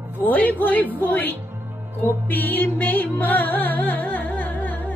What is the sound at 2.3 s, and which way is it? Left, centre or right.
Music, left.